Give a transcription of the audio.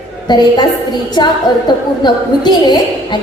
तर एका स्त्रीच्या अर्थपूर्ण कृतीने आणि.